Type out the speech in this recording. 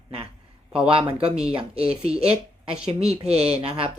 นะ เพราะว่ามันก็มีอย่าง ACX Alchemy Pay นะครับ